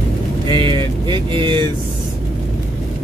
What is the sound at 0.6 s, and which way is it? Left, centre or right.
Speech, right.